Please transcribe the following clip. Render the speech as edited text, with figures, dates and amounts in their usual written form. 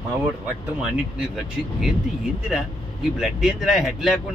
మా వాడు రక్తం అన్నింటినీ రక్షి. ఏందిరా ఈ బ్లడ్ ఏందిరా హెడ్ లేకుండా?